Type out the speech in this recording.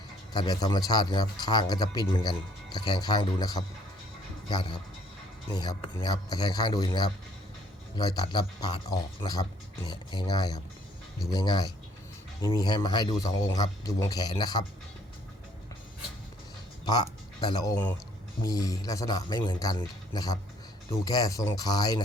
ตัดแบบธรรมชาตินะครับ ข้างก็จะปิ้นเหมือนกันตะแคงข้างดูนะครับ ญาติครับ นี่ครับเห็นไหมครับตะแคงข้างดูเห็นไหมครับ รอยตัดแล้วปาดออกนะครับเนี่ยง่ายๆครับ ดูง่ายๆ นี่มีให้มาให้ดูสององค์ครับดูวงแขนนะครับ พระแต่ละองค์มีลักษณะไม่เหมือนกันนะครับ ดูแค่ทรงคล้ายนะ